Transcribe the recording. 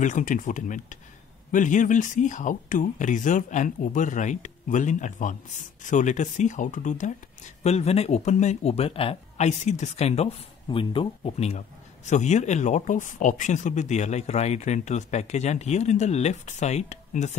Welcome to Infotainment. Well, here we'll see how to reserve an Uber ride well in advance. So let us see how to do that. Well, when I open my Uber app, I see this kind of window opening up. So here a lot of options will be there, like ride, rentals, package, and here in the left side, in the